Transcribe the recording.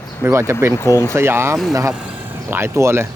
ไม่ว่าจะเป็นโครงสยามนะครับ หลายตัวเลย